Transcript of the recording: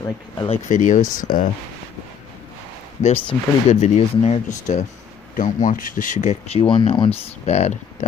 I like videos. There's some pretty good videos in there. Just don't watch the Shigeki one. That one's bad.